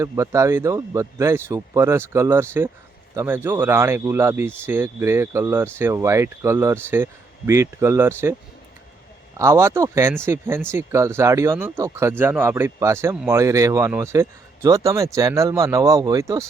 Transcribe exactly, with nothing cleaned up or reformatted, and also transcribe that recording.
બતાવી દઉં, બધાય સુપર જ કલર છે. તમે જો, રાણી ગુલાબી છે, ગ્રે કલર છે, વ્હાઈટ કલર છે, બીટ કલર છે. આવા તો ફેન્સી ફેન્સી સાડીઓનું તો ખજાનો આપણી પાસે મળી રહેવાનો છે. જો તમે ચેનલમાં નવા હોય તો.